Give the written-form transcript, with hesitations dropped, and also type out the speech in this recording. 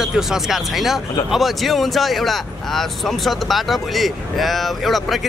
त्यो संस्कार छैन। अब जे हुन्छ एउटा संसदबाट भोलि एउटा प्रक्रिया।